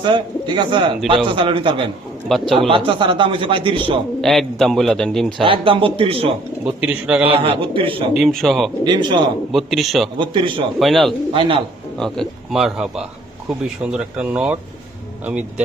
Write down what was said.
ঠিক আছে, বাচ্চা ছাড়া নিতে পারবেন। বাচ্চাগুলো বাচ্চা ছাড়া দাম হয়েছে 3500। একদম বলে দেন, ডিম ছাড়া। একদম 3200। 3200 টাকা লাগবে। হ্যাঁ, 3200। ডিম সহ। ডিম সহ। 3200। 3200। ফাইনাল? ফাইনাল। ওকে, মারহাবা, খুবই সুন্দর একটা নট আমি।